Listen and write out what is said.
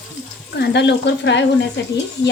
कांदा लवकर फ्राय होण्यासाठी.